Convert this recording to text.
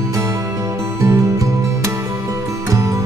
(no speech)